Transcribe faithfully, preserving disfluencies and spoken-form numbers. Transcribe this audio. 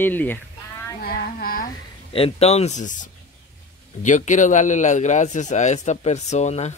Ajá. Entonces, yo quiero darle las gracias a esta persona.